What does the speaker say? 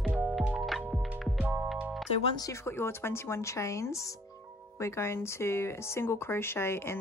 So once you've got your 21 chains, we're going to single crochet in.